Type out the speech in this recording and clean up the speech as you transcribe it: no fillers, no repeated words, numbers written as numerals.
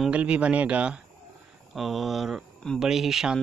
भी बनेगा और बड़े ही शानदार।